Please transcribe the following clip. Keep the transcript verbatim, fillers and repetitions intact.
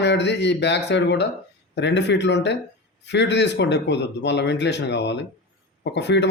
అనేది ఈ back side కూడా రెండు ఫీట్లు ఉంటే ఫీట్ తీసుకోండి, ఎక్కువ వద్దు, మళ్ళీ వెంటిలేషన్ కావాలి. ఒక ఫీట్.